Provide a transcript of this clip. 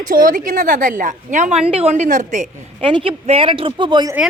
ചോദിക്കുന്നത് അതല്ല, ഞാൻ വണ്ടി കൊണ്ട് നിർത്തി, എനിക്ക് വേറെ ട്രിപ്പ് പോയി.